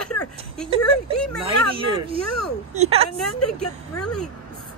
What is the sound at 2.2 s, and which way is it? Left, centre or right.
Speech, left.